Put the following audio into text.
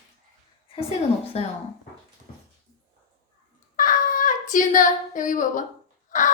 살색은 없어요. 아, 지은아, 여기 봐봐.